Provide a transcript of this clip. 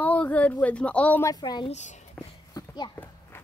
All good with all my friends. Yeah.